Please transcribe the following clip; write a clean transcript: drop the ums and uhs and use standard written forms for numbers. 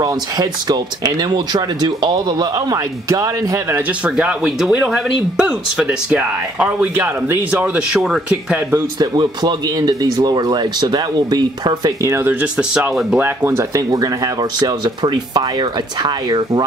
Rollins head sculpt, and then we'll try to do all the oh my god in heaven, I just forgot we don't have any boots for this guy. All right, we got them. These are the shorter kick pad boots that we'll plug into these lower legs, so that will be perfect. You know, they're just the solid black ones. I think we're going to have ourselves a pretty fire attire.